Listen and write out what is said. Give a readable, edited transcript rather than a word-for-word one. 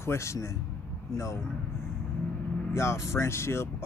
Questioning, you know, y'all friendship.